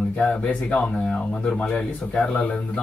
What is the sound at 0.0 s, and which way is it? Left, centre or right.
Speech, left.